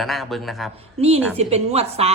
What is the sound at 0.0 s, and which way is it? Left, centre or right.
Speech, centre.